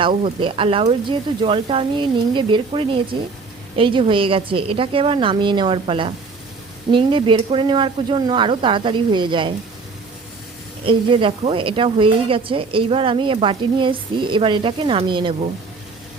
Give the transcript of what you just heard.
লাউ হতে। আর লাউয়ের যেহেতু জলটা আমি নিংড়ে বের করে নিয়েছি, এই যে হয়ে গেছে। এটাকে এবার নামিয়ে নেওয়ার পালা। নিংড়ে বের করে নেওয়ার জন্য আরও তাড়াতাড়ি হয়ে যায়। এই যে দেখো, এটা হয়েই গেছে। এইবার আমি বাটি নিয়ে এসেছি, এবার এটাকে নামিয়ে নেব।